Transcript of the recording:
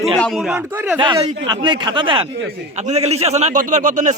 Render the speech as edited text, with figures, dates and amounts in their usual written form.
প্রমাণ করে আপনি খাতা দেন, আপনি দেখে লিস্ট আছে না গতবার কত?